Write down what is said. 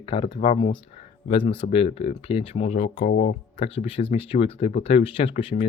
Kart Vamos. Wezmę sobie 5 może około, tak żeby się zmieściły tutaj, bo te już ciężko się